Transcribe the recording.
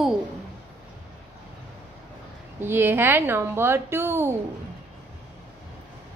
ये है नंबर 2।